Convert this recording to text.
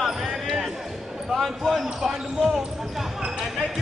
Find one, you find them all.